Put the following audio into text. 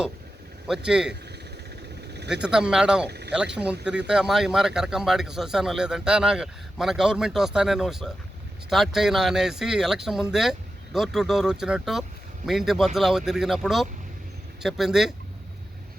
వచ్చి రిచితం madam election ముందు తిరిగితే, అమ్మా ఈ మారి కరకంబాడికి శ్మశానం లేదంటే నాకు మన గవర్నమెంట్ వస్తా నేను స్టార్ట్ చేయనా అనేసి ఎలక్షన్ ముందే door to door వచ్చినట్టు మీ ఇంటి బొజ్జలా తిరిగినప్పుడు చెప్పింది.